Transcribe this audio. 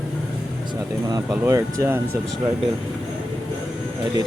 Sa ating mga followers dyan, subscriber. Ay, dito.